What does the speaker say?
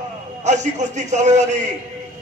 अशी कुस्ती चालू झाली.